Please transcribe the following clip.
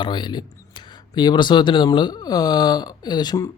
കറവയിൽ. അപ്പോൾ ഈ പ്രസവത്തിൽ നമ്മൾ ഏകദേശം